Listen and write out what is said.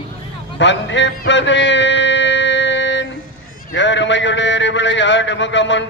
வந்திப்பதேன். ஏறுமையுளேறி விளையாடு முகமொன்று.